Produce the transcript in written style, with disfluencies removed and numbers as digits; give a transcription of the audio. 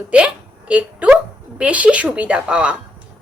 একটু বেশি সুবিধা পাওয়া।